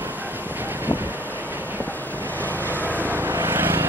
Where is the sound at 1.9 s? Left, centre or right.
Left.